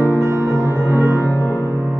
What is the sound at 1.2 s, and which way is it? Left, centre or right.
Music, left.